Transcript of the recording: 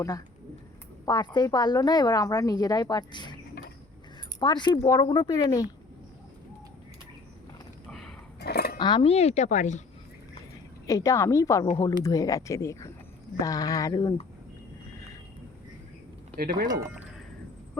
না, পারতেই পারলো না, এবার আমরা নিজেরাই পারছি। পারছি, বড়গুলো পেরে নেই। আমি এইটা পারি, এটা আমিই পারবো। হলুদ হয়ে গেছে দেখুন, দারুণ। এটা পেরে নেবো।